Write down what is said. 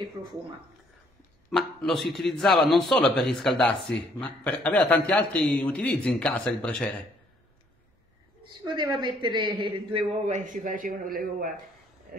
E profuma. Ma lo si utilizzava non solo per riscaldarsi, ma aveva tanti altri utilizzi in casa il braciere. Si poteva mettere due uova e si facevano le uova.